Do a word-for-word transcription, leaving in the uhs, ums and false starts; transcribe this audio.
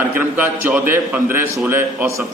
कार्यक्रम का चौदह, पंद्रह, सोलह और सत्रह।